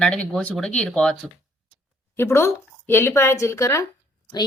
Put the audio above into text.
నడిమి గోసి కూడా గీరుకోవచ్చు. ఇప్పుడు ఎల్లిపాయ, జీలకర్ర.